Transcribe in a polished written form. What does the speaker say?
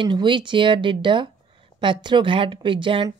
In which year did the Pathrughat peasant